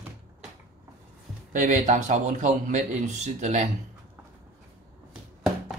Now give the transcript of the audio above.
PB8640 made in Switzerland.